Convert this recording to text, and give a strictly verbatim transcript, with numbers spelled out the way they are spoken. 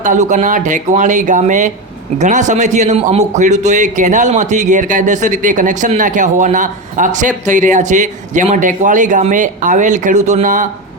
તાલુકાના ઢેકવાણી ગામે ઘણા સમયથી અનુ- અમુક ખેડૂતોએ કેનાલમાંથી ગેરકાયદેસર રીતે કનેક્શન નાખ્યા હોવાના આક્ષેપ થઈ રહ્યા છે, જેમાં ઢેકવાળી ગામે આવેલ ખેડૂતોના.